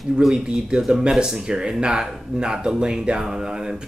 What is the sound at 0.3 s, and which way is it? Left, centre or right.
Speech, right.